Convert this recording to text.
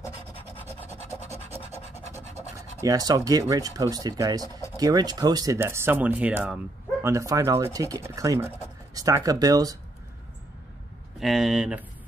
Yeah, I saw Get Rich posted, guys. Get Rich posted that someone hit on the $5 ticket, a claimer. Stack of bills and a